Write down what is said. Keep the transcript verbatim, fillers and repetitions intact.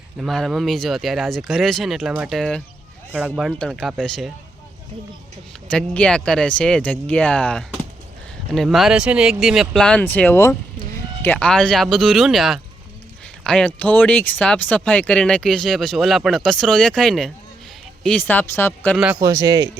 અને મારા મમ્મી જો અત્યારે આજે ઘરે છે ને એટલા માટે થોડાક બણતણ કાપે છે, જગ્યા કરે છે જગ્યા. અને મારે છે ને એક દી મેં પ્લાન છે એવો કે આજે આ બધું રહ્યું ને, આ અહીંયા થોડીક સાફ સફાઈ કરી નાખવી છે. પછી ઓલા પણ કચરો દેખાય ને એ સાફ સાફ કરી નાખવો છે.